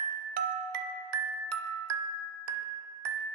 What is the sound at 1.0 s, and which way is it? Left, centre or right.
Glockenspiel, right.